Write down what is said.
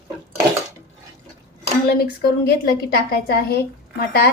चांगलं मिक्स करून घेतलं की टाकायचं आहे मटार.